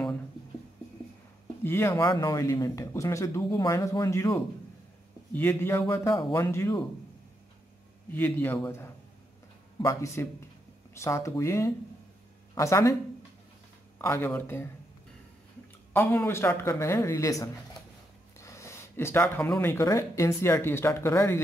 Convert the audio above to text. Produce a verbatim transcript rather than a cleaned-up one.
One, ये हमारा नौ element है। उसमें से दो को minus one zero ये दिया हुआ था, वन जीरो ये दिया हुआ था, बाकी से सात को ये हैं। आसान है, आगे बढ़ते हैं। अब हम लोग स्टार्ट कर रहे हैं रिलेशन। स्टार्ट हम लोग नहीं कर रहे हैं, N C E R T start कर रहा है।